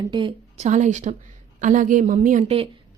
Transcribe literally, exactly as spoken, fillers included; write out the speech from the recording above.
అంటే చాలా ఇష్టం. అలాగే మమ్మీ అంటే.